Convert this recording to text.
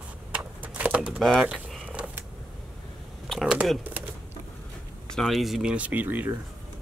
At the back. All right, we're good. It's not easy being a speed reader.